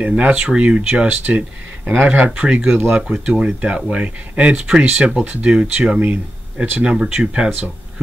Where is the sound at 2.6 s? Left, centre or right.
Right.